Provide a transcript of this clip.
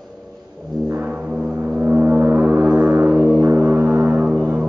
(no speech)